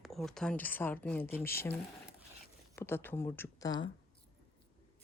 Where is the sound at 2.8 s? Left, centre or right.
Centre.